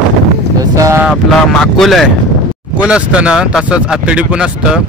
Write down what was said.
जसा आपला माकुल आहे, माकुल असतं ना तसंच आतडी पण असतं.